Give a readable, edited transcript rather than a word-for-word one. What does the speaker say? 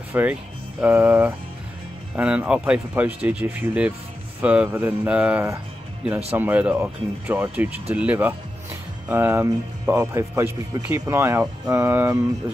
Free, and then I'll pay for postage if you live further than you know, somewhere that I can drive to deliver. But I'll pay for postage. But keep an eye out. There's